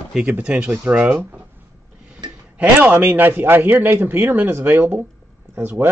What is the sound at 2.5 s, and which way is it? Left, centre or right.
A man's voice, right.